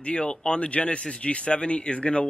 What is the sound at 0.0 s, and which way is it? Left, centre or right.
Speech, left.